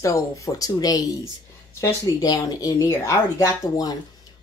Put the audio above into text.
Stove for 2 days, especially down in there. I already got the one.